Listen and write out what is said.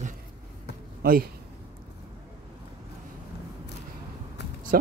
Ay.